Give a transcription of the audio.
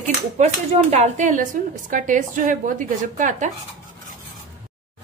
लेकिन ऊपर से जो हम डालते हैं लहसुन, इसका टेस्ट जो है बहुत ही गजब का आता है।